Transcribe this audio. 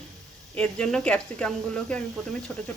এর জন্য ক্যাপসিকামগুলোকে আমি প্রথমে ছোটো ছোটো।